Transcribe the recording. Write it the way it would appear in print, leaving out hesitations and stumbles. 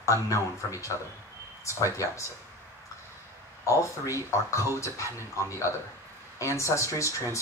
Unknown from each other. It's quite the opposite. All three are codependent on the other. Ancestries.